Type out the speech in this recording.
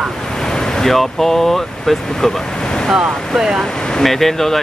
有 po Facebook 吧？啊，对啊。每天都在。